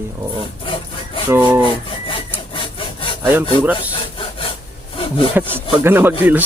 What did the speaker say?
Oo. So, ayun, congrats. Congrats. Pag na magdilos.